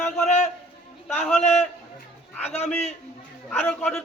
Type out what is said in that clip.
করে তাহলে আগামী আরো কঠোর।